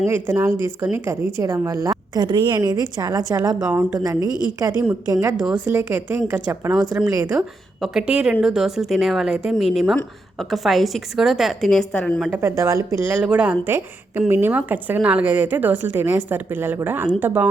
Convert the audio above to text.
విత్తనాలు తీసుకొని కర్రీ చేయడం వల్ల కర్రీ అనేది చాలా చాలా బాగుంటుందండి. ఈ కర్రీ ముఖ్యంగా దోశలకైతే ఇంకా చెప్పనవసరం లేదు. 1-2 దోశలు తినే వాళ్ళైతే మినిమం ఒక 5-6 కూడా తినేస్తారనమాట పెద్దవాళ్ళు. పిల్లలు కూడా అంతే, మినిమం ఖచ్చితంగా 4-5 అయితే దోశలు తినేస్తారు పిల్లలు కూడా. అంత బాగుంటుంది.